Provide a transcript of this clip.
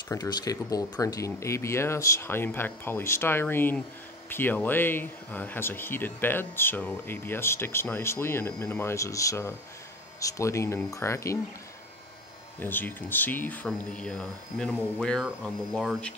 Printer is capable of printing ABS, high impact polystyrene, PLA, has a heated bed, so ABS sticks nicely and it minimizes splitting and cracking. As you can see from the minimal wear on the large